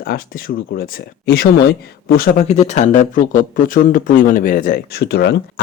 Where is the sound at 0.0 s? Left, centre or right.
Left.